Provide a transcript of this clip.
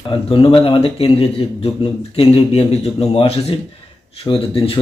ধন্যবাদ আমাদের কেন্দ্রীয় বিএনপির যুগ্ম মহাসচিব শহীদুদ্দিন।